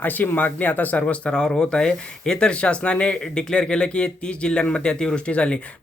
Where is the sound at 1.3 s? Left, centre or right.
Centre.